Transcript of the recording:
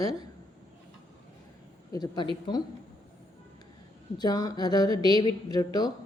இது படிப்போம். அதாவது டேவிட் பிரிட்டோ.